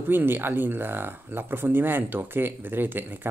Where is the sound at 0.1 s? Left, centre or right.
Right.